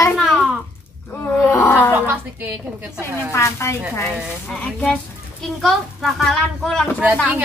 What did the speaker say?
No. Kok plastike kan ketok. Sini pantai, guys. Guys, kingko bakalan ko langsung Berarti.